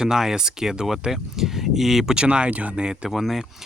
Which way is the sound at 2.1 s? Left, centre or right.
Right.